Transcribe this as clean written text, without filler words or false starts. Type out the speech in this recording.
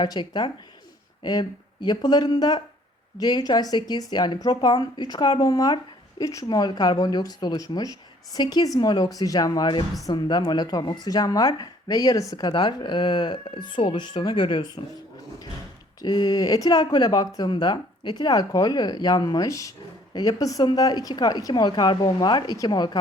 Gerçekten. Yapılarında C3H8 yani propan 3 karbon var. 3 mol karbondioksit oluşmuş. 8 mol oksijen var yapısında. Mol atom oksijen var ve yarısı kadar su oluştuğunu görüyorsunuz. Etil alkole baktığımda etil alkol yanmış. Yapısında 2 mol karbon var. 2 mol